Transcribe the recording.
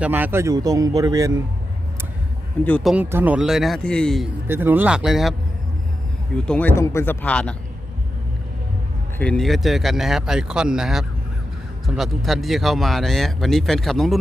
จะมาก็อยู่ตรงบริเวณ มันอยู่ตรงถนนเลยนะฮะที่เป็นถนนหลักเลยนะครับ อยู่ตรงไอ้ตรงเป็นสะพานอ่ะ คืนนี้ก็เจอกันนะครับไอคอนนะครับ สำหรับทุกท่านที่จะเข้ามานะฮะวันนี้แฟนคลับน้องนุ่น